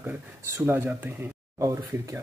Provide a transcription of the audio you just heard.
कर सुला जाते हैं। और फिर क्या।